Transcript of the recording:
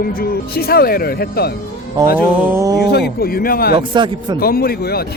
공주 시사회를 했던 아주 유서 깊고 유명한 역사 깊은 건물이고요.